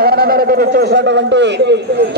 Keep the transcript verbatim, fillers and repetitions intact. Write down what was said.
చేసినటువంటి.